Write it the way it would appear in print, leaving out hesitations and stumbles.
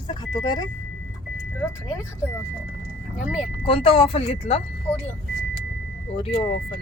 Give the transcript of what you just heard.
असं खातो काय रे? रोज थोडी नाही खातोय वाफल. यम्मी आहे. कोणतं वॉफल घेतलं? ओरिओ. Oreo waffle.